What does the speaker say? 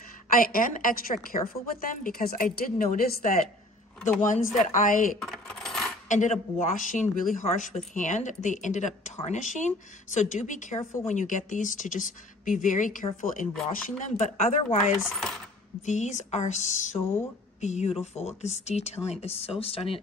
I am extra careful with them because I did notice that the ones that I ended up washing really harsh with hand, they ended up tarnishing. So do be careful when you get these to just be very careful in washing them. But otherwise, these are so beautiful. This detailing is so stunning.